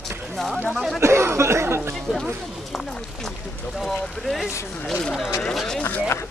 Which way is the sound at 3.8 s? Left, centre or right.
Centre.